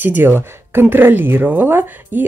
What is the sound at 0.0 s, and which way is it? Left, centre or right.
Speech, right.